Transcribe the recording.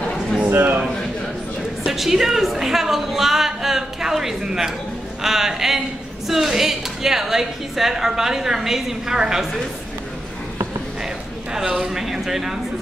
So Cheetos have a lot of calories in them. And so like he said, our bodies are amazing powerhouses. I have fat all over my hands right now. This is